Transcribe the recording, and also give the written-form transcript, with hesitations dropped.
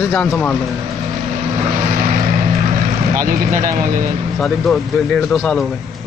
जान से मार दूंगा। शादी को कितना टाइम हो गया? शादी 1.5-2 साल हो गए।